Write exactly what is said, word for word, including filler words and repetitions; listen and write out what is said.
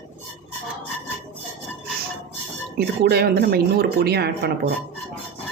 இது கூட வந்து நம்ம இன்னொரு பொடியும் ஆட் பண்ண போகிறோம்.